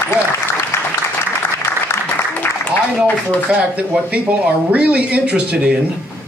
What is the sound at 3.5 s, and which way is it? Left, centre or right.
Speech, right.